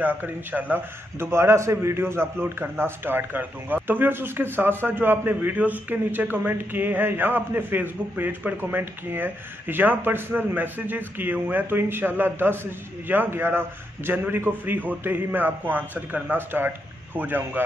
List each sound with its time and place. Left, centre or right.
0.0 s a man's voice: right